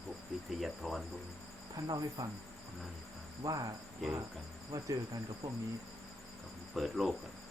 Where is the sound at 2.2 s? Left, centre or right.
Right.